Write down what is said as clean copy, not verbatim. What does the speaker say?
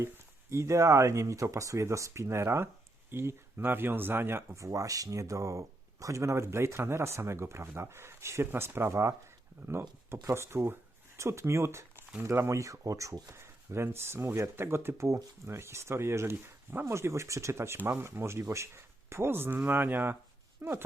Idealnie mi to pasuje do spinnera i nawiązania właśnie do choćby nawet Blade Runnera samego, prawda? Świetna sprawa, no po prostu cud miód dla moich oczu. Więc mówię, tego typu historie, jeżeli mam możliwość przeczytać, mam możliwość poznania, no to